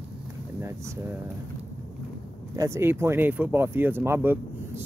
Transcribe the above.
And that's 8.8 football fields in my book.